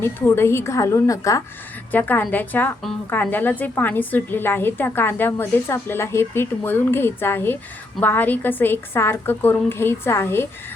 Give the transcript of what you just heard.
थोडंही घालू नका. ज्या कांद्याला जे पाणी सुटलेलं आहे त्या कांद्यामध्येच आपल्याला हे पीठ मळून घ्यायचं आहे. बारीक असं एक सारखं करून घ्यायचं आहे.